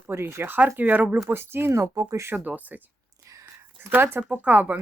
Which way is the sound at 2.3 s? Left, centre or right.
Right.